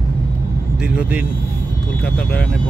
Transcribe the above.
দীর্ঘদিন কলকাতা বেড়ানোর।